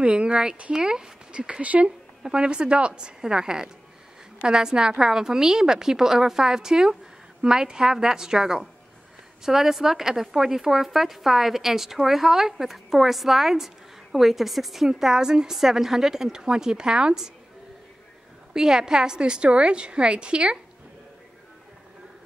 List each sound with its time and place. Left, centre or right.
0.0 s a woman's voice: right
18.5 s a woman's voice: centre